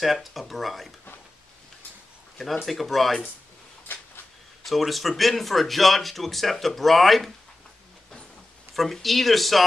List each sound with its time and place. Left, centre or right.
0.0 s speech: centre
2.3 s speech: centre
3.9 s a sound: left
4.6 s speech: centre
8.7 s speech: centre